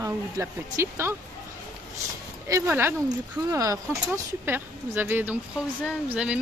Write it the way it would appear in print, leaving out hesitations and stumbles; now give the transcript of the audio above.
Ou de la petite, hein. Et voilà, donc du coup, franchement super. Vous avez donc Frozen, vous avez